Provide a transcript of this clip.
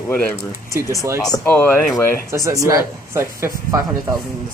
Whatever. 2 dislikes. Oh, anyway. So it's like 500,000.